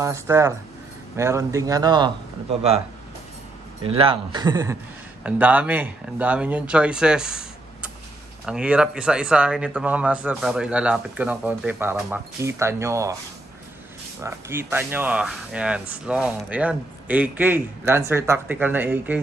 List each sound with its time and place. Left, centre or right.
0.0 s speech: centre
3.8 s speech: centre
14.2 s speech: centre